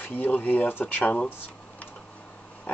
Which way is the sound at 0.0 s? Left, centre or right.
Left.